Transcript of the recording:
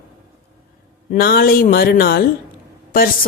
நாளை மறுநாள். பர்சோ.